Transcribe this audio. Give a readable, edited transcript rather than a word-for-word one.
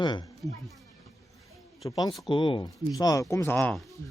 저 빵스크 싸 꼼사.